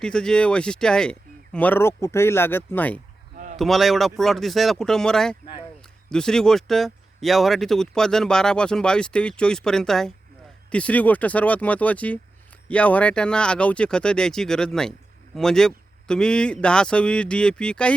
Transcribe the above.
तिचं जे वैशिष्ट्य आहे, मर रोग कुठेही लागत नाही. तुम्हाला एवढा प्लॉट दिसायला कुठं मर आहे? दुसरी गोष्ट, या व्हरायटीचं उत्पादन 12पासून 22, 23, 24पर्यंत आहे. तिसरी गोष्ट सर्वात महत्त्वाची, या व्हरायट्यांना आगाऊचे खतं द्यायची गरज नाही. म्हणजे तुम्ही 10-26 DAP काही.